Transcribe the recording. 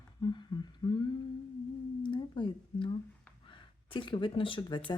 Не видно. Тільки видно, що 20.